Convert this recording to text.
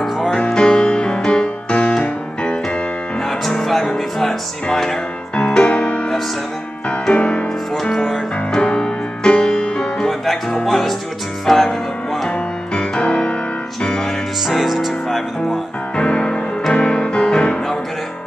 Chord. Now 2-5 and B flat, C minor, F7, the 4 chord. Going back to the 1, let's do a 2-5 and the 1. G minor to C is a 2-5 and the 1. Now we're going to